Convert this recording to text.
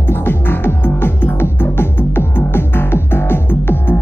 (no speech)